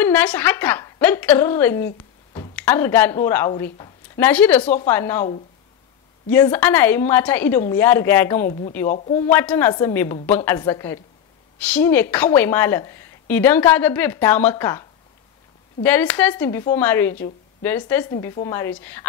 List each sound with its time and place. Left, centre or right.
0.0 s speech: centre
8.8 s speech: left
9.2 s speech: centre